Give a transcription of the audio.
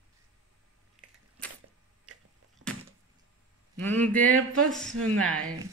Non te lo posso dare.